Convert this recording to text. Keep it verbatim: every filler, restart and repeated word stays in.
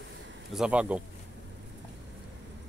Za wagą.